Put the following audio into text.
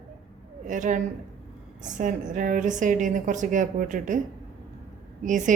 ഒരു സൈഡിൽ നിന്ന് കുറച്ച് ഗ്യാപ്പ് വിട്ടിട്ട് ഈ സൈഡ്.